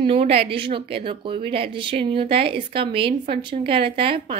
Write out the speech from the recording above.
No digestion के अंदर कोई भी डाइजेशन नहीं होता है। इसका मेन फंक्शन क्या रहता है?